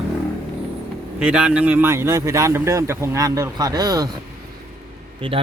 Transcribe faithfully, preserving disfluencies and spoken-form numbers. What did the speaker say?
เพดานยังใหม่ๆเลยเพดานเดิมๆจากโรงงานเด้อลูกค้าเด้อ เพดาน